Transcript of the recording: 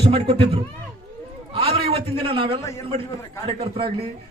ಮಾಡಿಕೊಟ್ಟಿದ್ರು. ಆದ್ರೆ ಇವತ್ತಿನ ದಿನ ನಾವೆಲ್ಲ ಏನ್ ಮಾಡಿದ್ವಿ ಅಂದ್ರೆ, ಕಾರ್ಯಕರ್ತರಾಗ್ಲಿ.